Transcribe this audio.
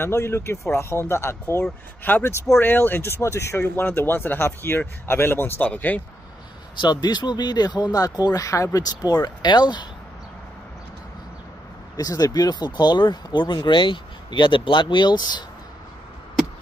I know you're looking for a Honda Accord Hybrid Sport L, and just want to show you one of the ones that I have here available in stock, okay? So this will be the Honda Accord Hybrid Sport L. This is the beautiful color, urban gray. You got the black wheels.